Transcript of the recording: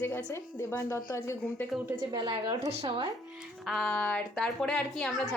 গেছে। দেবায়ন দত্ত আজকে ঘুম থেকে উঠেছে বেলা 11টার সময়। আর তারপরে আর কি আমরা।